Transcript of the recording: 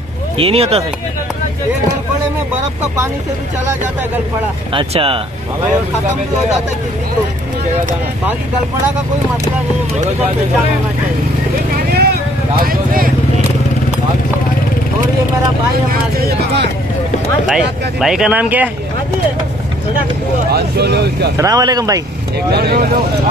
ये नहीं होता सही। ये गलपड़े में बर्फ का पानी से भी चला जाता है गलपड़ा। अच्छा। और खत्म भी हो जाता है किसी को। बाकी गलपड़ा का कोई मसला नहीं है, मच्छी का पहचान होना चाहिए। और ये मेरा भाई है माजी। भाई का नाम क्या है? सलाम वालेकुम भाई।